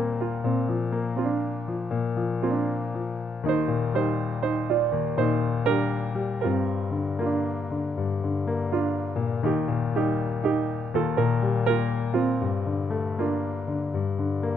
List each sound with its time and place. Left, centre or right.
0.0 s music: centre
2.4 s music: centre
9.4 s music: right